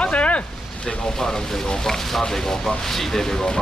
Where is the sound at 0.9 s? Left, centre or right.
Centre.